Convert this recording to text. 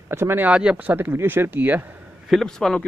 अच्छा, मैंने आज ही आपके साथ एक वीडियो शेयर की है फिलिप्स वालों की।